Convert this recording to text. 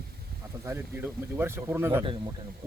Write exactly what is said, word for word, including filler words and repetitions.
आता झाले दीड म्हणजे वर्ष पूर्ण झालं. मोठ्याने मोठ्याने.